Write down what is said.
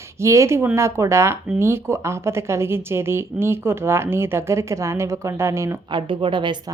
ఏది ఉన్నా కూడా నీకు ఆపద కలిగించేది నీ దగ్గరికి రానివ్వకుండా నేను అడ్డుగోడ వేస్తాను.